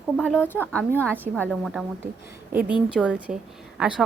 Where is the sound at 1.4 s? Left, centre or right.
Centre.